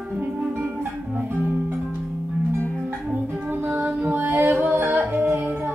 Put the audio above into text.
Una nueva era.